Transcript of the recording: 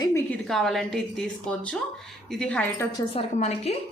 మీకు ఇది కావాలంటే ఇది తీసుకోవచ్చు. ఇది హైట్ వచ్చేసరికి మనకి